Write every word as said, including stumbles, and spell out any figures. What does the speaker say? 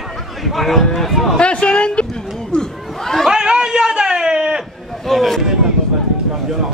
E sono in due! Vai, vai, vai!